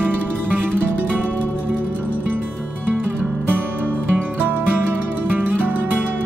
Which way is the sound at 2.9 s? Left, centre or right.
Right.